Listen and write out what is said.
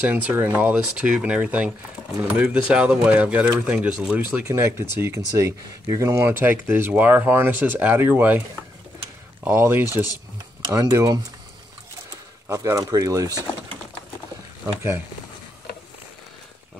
Sensor and all this tube and everything. I'm going to move this out of the way. I've got everything just loosely connected so you can see. You're going to want to take these wire harnesses out of your way. All these, just undo them. I've got them pretty loose. Okay.